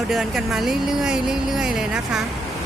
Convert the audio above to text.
เดินกันมาเรื่อยๆเรื่อยๆเลยนะคะ